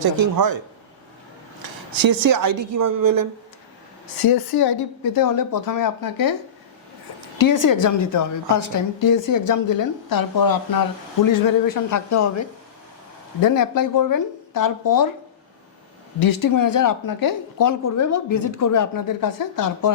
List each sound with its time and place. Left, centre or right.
0.0 s a man's voice: right
1.6 s a woman's voice: right
4.2 s a woman's voice: left
7.4 s a woman's voice: left
16.2 s a woman's voice: left